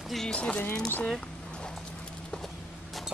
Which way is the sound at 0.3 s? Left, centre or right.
Left.